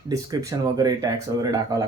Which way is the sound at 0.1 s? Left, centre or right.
Centre.